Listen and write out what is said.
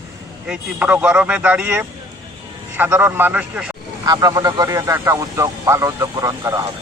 এই তীব্র গরমে দাঁড়িয়ে সাধারণ মানুষকে আমরা মনে করি এটা একটা উদ্যোগ, ভালো উদ্যোগ গ্রহণ করা হবে।